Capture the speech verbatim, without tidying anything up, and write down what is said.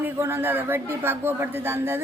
கொண்டு வந்து அதை வெட்டி பக்குவப்படுத்தி தந்தது.